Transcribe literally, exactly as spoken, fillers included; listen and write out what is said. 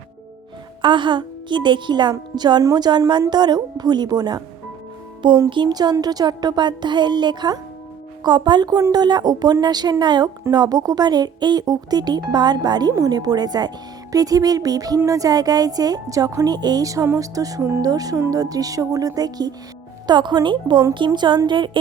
আহা, কি দেখিলাম, জন্ম জন্মান্তরেও ভুলিব না। বঙ্কিমচন্দ্র চট্টোপাধ্যায়ের লেখা কপালকুণ্ডলা উপন্যাসের নায়ক নবকুমারের এই উক্তিটি বারবারই মনে পড়ে যায়। পৃথিবীর বিভিন্ন জায়গায় যে যখনই এই সমস্ত সুন্দর সুন্দর দৃশ্যগুলো দেখি, তখনই বঙ্কিমচন্দ্রের।